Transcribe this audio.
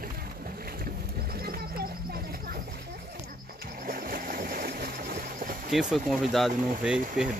Quem foi convidado e não veio, perdeu.